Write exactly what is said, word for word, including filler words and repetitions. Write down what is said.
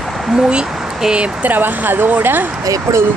Muy eh, trabajadora, eh, productiva.